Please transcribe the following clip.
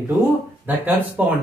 To the corresponding.